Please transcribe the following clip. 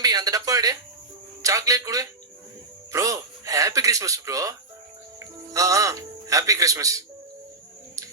தம்பி, அந்த டப்பா எடு, சாக்லேட் கொடு. Bro, happy Christmas bro. Happy Christmas.